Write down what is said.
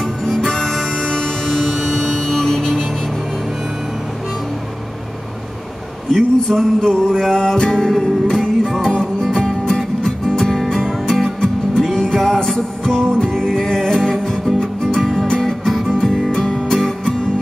又转到了路地方，离家10多年。